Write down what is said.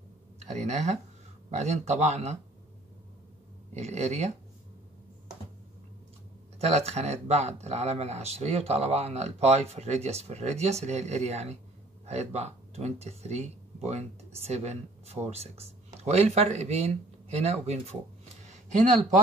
قريناها، بعدين طبعنا ال area ثلاث خانات بعد العلامة العشرية، وطبعنا ال pi في ال radius في ال radius اللي هي ال area، يعني هيطبع 23.746. هو إيه الفرق بين هنا وبين فوق؟ هنا ال pi.